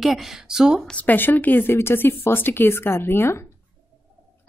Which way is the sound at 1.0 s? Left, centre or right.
Left.